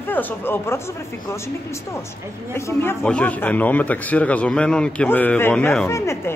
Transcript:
Βεβαίως, ο πρώτος βρεφικός είναι κλειστός. Έχει μία εβδομάδα. Όχι, όχι, εννοώ μεταξύ εργαζομένων και με γονέων. Φαίνεται.